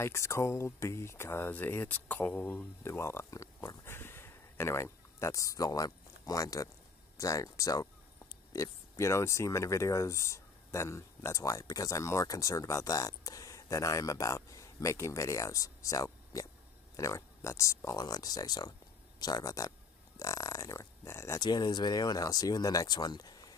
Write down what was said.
Likes cold because it's cold. Well, whatever. Anyway, that's all I wanted to say. So, if you don't see many videos, then that's why. Because I'm more concerned about that than I am about making videos. So, yeah. Anyway, that's all I wanted to say. So, sorry about that. Anyway, that's the end of this video, and I'll see you in the next one.